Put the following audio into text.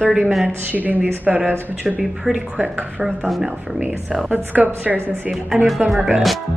30 minutes shooting these photos, which would be pretty quick for a thumbnail for me. So let's go upstairs and see if any of them are good.